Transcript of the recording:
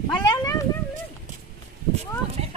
มาเร็วเร็วเร็วเร็ว